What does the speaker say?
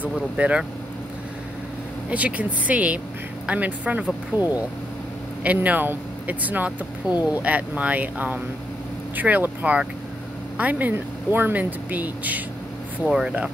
A little bitter. As you can see, I'm in front of a pool. And no, it's not the pool at my trailer park. I'm in Ormond Beach, Florida.